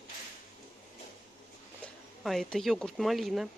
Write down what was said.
А это йогурт малина.